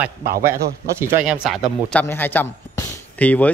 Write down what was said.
Mạch bảo vệ thôi, nó chỉ cho anh em xả tầm 100 đến 200. Thì với